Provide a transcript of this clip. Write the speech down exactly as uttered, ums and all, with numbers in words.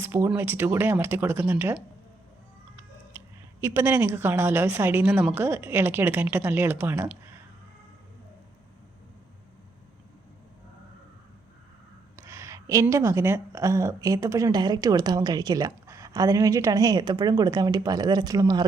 Spoon വെച്ചിട്ട് കൂടെ അമർത്തി കൊടുക്കുന്നുണ്ട്. ഇപ്പം തന്നെ നിങ്ങൾക്ക് കാണാമല്ലോ, സൈഡിൽ നിന്ന് നമുക്ക് ഇളക്കിയെടുക്കാനായിട്ട് നല്ല എളുപ്പമാണ്. എന്റെ മകന് ഏത്തപ്പഴം ഡയറക്റ്റ് കൊടുത്താൽ അവൻ കഴിക്കില്ല. അതിന് വേണ്ടിയിട്ടാണ് ഏത്തപ്പഴം കൊടുക്കാൻ വേണ്ടി പലതരത്തിലുള്ള മാർഗ്ഗം.